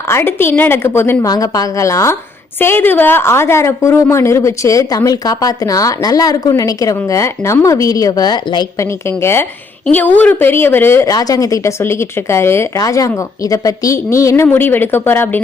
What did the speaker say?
அடுத்து என்ன நடக்க போகுதுன்னு வாங்க பார்க்கலாம். சேதுவை ஆதாரபூர்வமா நிரூபிச்சு தமிழ் காப்பாத்துனா நல்லா இருக்கும்னு நினைக்கிறவங்க நம்ம வீடியோவை லைக் பண்ணிக்கங்க. இங்க ஊரு பெரியவர் ராஜாங்கத்துக்கிட்ட சொல்லிக்கிட்டு இருக்காரு, ராஜாங்கம் இதை பத்தி நீ என்ன முடிவு எடுக்க போற அப்படின்னு.